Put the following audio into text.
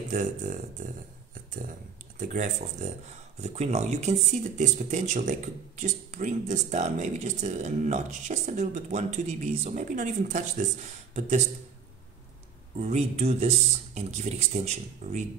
The graph of the Qinlong, you can see that there's potential. They could just bring this down, maybe just a notch, just a little bit, 1-2 dBs, or maybe not even touch this, but just redo this and give it extension.